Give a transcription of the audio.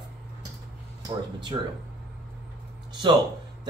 As far as material. So